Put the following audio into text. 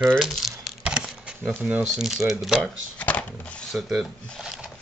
Cards. Nothing else inside the box. Set that.